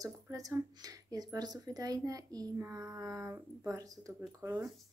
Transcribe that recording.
Bardzo go polecam. Jest bardzo wydajny i ma bardzo dobry kolor.